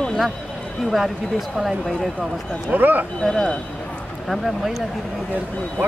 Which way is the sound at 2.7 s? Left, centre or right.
Right.